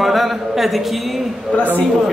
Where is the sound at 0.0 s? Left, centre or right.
Centre.